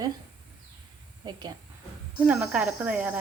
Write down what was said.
വയ്ക്കാം. ഇനി നമുക്ക് അരപ്പ് തയ്യാറാക്കാം.